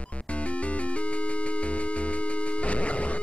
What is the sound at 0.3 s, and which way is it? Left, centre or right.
Music, left.